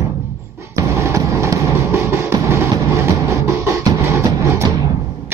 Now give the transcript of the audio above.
(no speech)